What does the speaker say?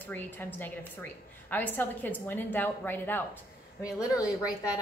3 times negative 3. I always tell the kids, when in doubt, write it out. I mean, literally write that